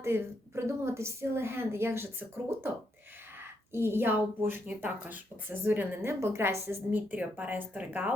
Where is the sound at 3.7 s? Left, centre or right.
Right.